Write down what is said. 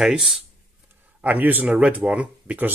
Case. I'm using a red one because